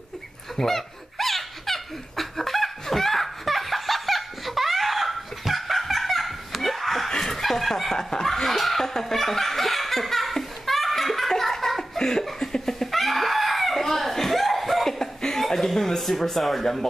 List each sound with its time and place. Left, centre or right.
0.6 s laughter: centre
7.1 s snicker: centre
7.9 s laughter: centre
12.0 s laughter: centre
12.3 s a sound: centre
14.9 s chuckle: centre